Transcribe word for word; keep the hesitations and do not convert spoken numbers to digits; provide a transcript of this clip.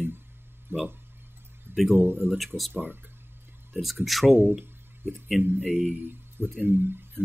Well, a big old electrical spark that is controlled within a within an